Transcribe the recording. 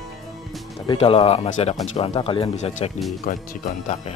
Tapi kalau masih ada kunci kontak, kalian bisa cek di kunci kontak ya.